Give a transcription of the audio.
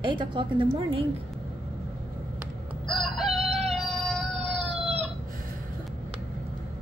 8 o'clock in the morning.